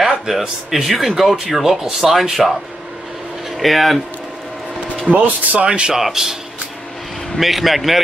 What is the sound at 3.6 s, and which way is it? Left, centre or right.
Speech, centre.